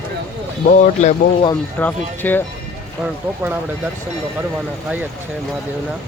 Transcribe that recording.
બહુ એટલે બહુ આમ ટ્રાફિક છે, પણ તો પણ આપણે દર્શન તો કરવાના થાય જ છે મહાદેવના.